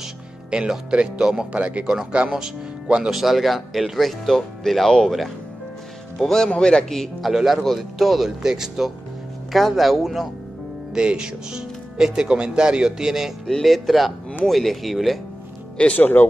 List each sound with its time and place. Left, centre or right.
0.5 s speech: centre
3.1 s speech: centre
6.1 s a man's voice: centre
7.0 s speech: centre
11.0 s speech: centre
13.5 s speech: centre
16.0 s speech: left